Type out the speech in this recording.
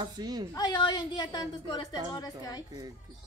Sí. Ay, hoy en día tantos colesteroles que hay.